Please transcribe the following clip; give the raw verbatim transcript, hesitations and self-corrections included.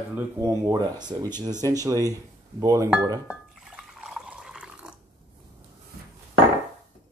Lukewarm water, so which is essentially boiling water.